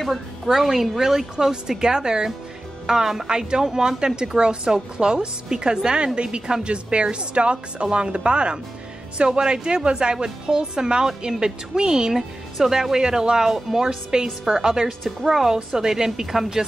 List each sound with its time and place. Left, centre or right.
0.1 s a woman's voice: centre
14.9 s a woman's voice: centre